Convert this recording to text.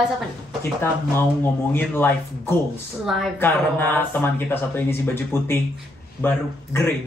Bahas apa nih? Kita mau ngomongin life goals. Life goals. Karena Teman kita satu ini si baju putih baru graduate.